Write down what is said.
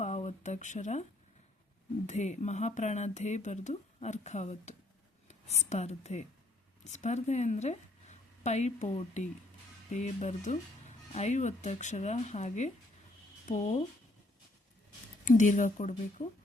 ಆ ಒತ್ತಕ್ಷರ, ಧೆ ಮಹಾಪ್ರಾಣ ಧೆ ಬರೆದು ಅರ್ಕಾವತ್ತು. ಸ್ಪರ್ಧೆ. ಸ್ಪರ್ಧೆ ಅಂದರೆ ಪೈಪೋಟಿ. ಪೇ ಬರೆದು ಐ ಒತ್ತಕ್ಷರ ಹಾಗೆ ಪೋ ದೀರ್ಘ ಕೊಡಬೇಕು.